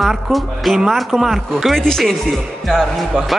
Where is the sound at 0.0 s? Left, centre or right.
Centre.